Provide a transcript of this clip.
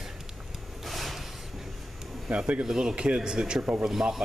Now think of the little kids that trip over the mop.